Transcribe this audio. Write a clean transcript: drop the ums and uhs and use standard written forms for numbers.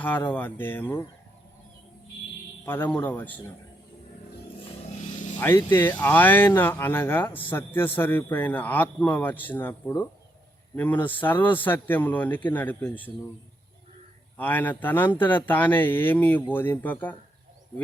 16వ అధ్యాయము 13వ వచనం. అయితే ఆయన అనగా సత్యస్వరూపైన ఆత్మ వచ్చినప్పుడు మిమ్మల్ని సర్వసత్యంలోనికి నడిపించును. ఆయన తనంతట తానే ఏమీ బోధింపక.